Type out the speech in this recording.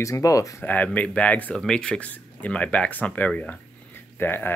Using both. I have made bags of Matrikx in my back sump area that